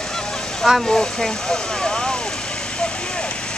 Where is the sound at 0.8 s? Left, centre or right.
Centre.